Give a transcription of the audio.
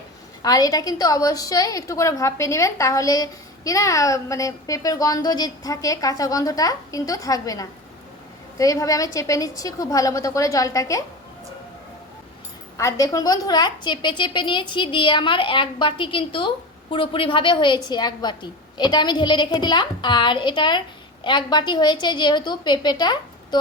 আর এটা কিন্তু অবশ্যই একটু করে ভাপিয়ে নেবেন, তাহলে কি না মানে পেঁপের গন্ধ যে থাকে, কাঁচা গন্ধটা কিন্তু থাকবে না। তো এইভাবে আমি চেপে নিচ্ছি খুব ভালো মতো করে জলটাকে। আর দেখুন বন্ধুরা, চেপে চেপে নিয়েছি, দিয়ে আমার এক বাটি কিন্তু পুরোপুরিভাবে হয়েছে, এক বাটি। এটা আমি ঢেলে রেখে দিলাম। আর এটার এক বাটি হয়েছে যেহেতু পেঁপেটা, তো।